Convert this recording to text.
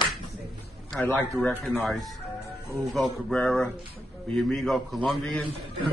I'd like to recognize Hugo Cabrera, mi amigo Colombian.